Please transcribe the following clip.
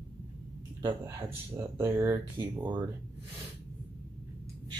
Got the headset there, keyboard.